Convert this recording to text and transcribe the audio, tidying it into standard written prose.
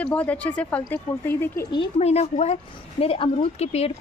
बहुत अच्छे से फलते फूलते ही देखिए 1 महीना हुआ है मेरे अमरूद के पेड़।